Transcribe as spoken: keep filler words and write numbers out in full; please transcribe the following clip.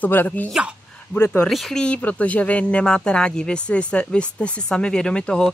To bude takový jo, bude to rychlý, protože vy nemáte rádi, vy, si se, vy jste si sami vědomi toho,